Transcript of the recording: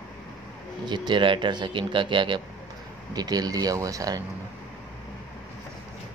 जितने राइटर्स हैं किनका क्या क्या डिटेल दिया हुआ है सारे इन्होंने।